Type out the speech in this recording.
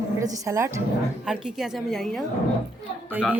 এটা হচ্ছে স্যালাড, আর কি কি আছে আমি জানি না। তো।